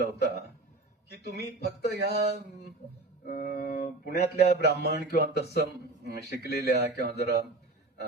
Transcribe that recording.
होता की तुम्ही फक्त ह्या पुण्यातल्या ब्राह्मण किंवा तत्सम शिकलेल्या किंवा जरा.